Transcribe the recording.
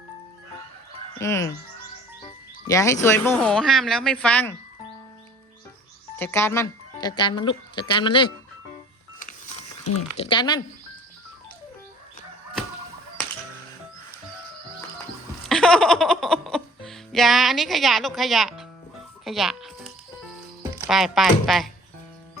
อย่าให้สวยโมโหห้ามแล้วไม่ฟัง จัดการมัน จัดการมันลูก จัดการมันเลย จัดการมัน อย่า อันนี้ขยะลูกขยะ ขยะ ไปไปไป